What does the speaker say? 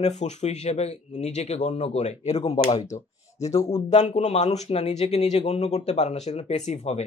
ফুসফুস হিসেবে নিজেকে গণ্য করে, এরকম বলা হইতো। যেহেতু উদ্যান কোনো মানুষ না, নিজেকে নিজে গণ্য করতে পারে না, সেজন্য প্যাসিভ হবে।